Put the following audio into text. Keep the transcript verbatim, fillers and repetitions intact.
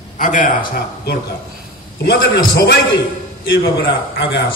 আগায় আসা দরকার। তোমাদের না, সবাইকে এই ব্যাপারে আগায় আসা।